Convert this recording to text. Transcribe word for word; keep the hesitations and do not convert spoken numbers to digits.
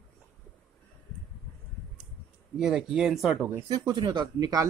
ये देखिए ये इंसर्ट हो गई, सिर्फ कुछ नहीं होता, निकाल।